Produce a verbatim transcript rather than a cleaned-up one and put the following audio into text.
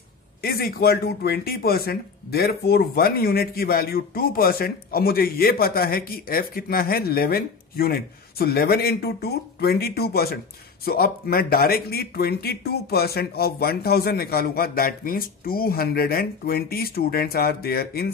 is equal to twenty percent, therefore one unit की value two percent. और मुझे ये पता है कि F कितना है eleven unit, so eleven into two twenty two percent. So अब मैं directly twenty two percent of one thousand निकालूंगा, that means two hundred and twenty students are there in.